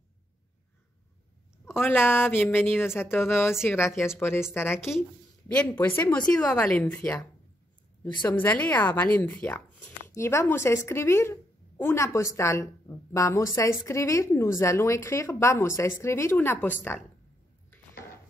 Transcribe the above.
Hola, bienvenidos a todos y gracias por estar aquí. Bien, pues hemos ido a Valencia. Nous sommes allés à Valencia. Y vamos a escribir una postal. Vamos a escribir, nous allons écrire, vamos a escribir una postal.